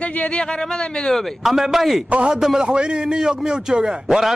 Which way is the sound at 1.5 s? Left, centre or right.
Centre.